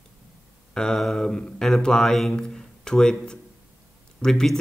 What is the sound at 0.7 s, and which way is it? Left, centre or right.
Speech, centre.